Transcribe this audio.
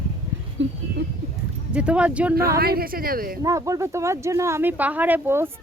যে তোমার জন্য আমি ভেসে যাবে। না, বলবে তোমার জন্য আমি পাহাড়ে বস।